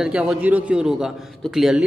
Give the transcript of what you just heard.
क्या होगा, जीरो की ओर होगा। तो क्लियरली।